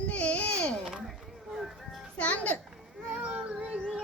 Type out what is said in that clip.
வந்து சாண்டல்.